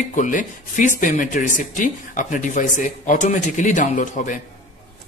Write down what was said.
করলে ফিস পেমেন্টের রিসিপ্টটি আপনার ডিভাইসে অটোমেটিক্যালি ডাউনলোড হবে।